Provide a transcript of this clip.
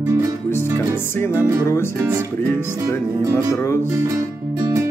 Пусть концы нам бросит с пристани матрос.